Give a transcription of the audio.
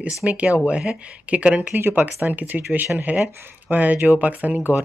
इसमें क्या हुआ है कि करंटली जो पाकिस्तान की सिचुएशन है, जो पाकिस्तानी।